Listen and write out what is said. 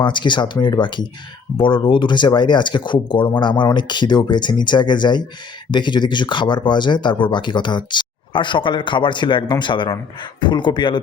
5 কি 7 মিনিট বাকি। বড় রোদ উঠেছে বাইরে, আজকে খুব গরম আর আমার অনেক খিদেও পেয়েছে। নিচে আগে যাই, দেখি যদি কিছু খাবার পাওয়া যায়, তারপর বাকি কথা হচ্ছে। আর সকালের খাবার ছিল একদম সাধারণ, ফুলকপি আলু।